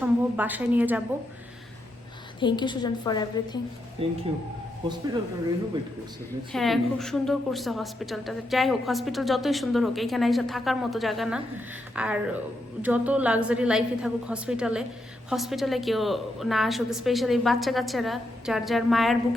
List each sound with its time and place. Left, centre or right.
0.0 s a woman's voice: centre
2.4 s a woman's voice: centre
4.0 s speech: centre
6.5 s a woman's voice: centre